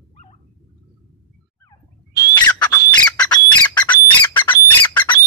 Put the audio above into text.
(no speech)